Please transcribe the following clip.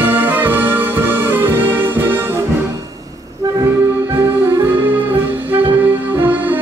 (no speech)